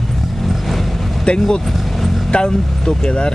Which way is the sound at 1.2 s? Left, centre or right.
Left.